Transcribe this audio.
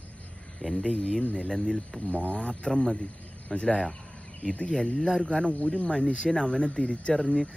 എന്റെ ഈ നിലനിൽപ്പ് മാത്രം മതി. മനസ്സിലായോ? ഇത് എല്ലാവർക്കും. കാരണം ഒരു മനുഷ്യൻ അവനെ തിരിച്ചറിഞ്ഞ്.